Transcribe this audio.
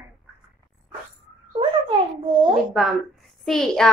Lip balm. See.